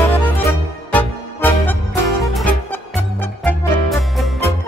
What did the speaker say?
(no speech)